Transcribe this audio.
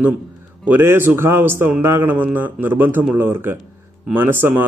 ഒരേ സുഖാവസ്ഥ ഉണ്ടാകണമെന്ന് നിർബന്ധമുള്ളവർക്ക് മനസ്സമാ.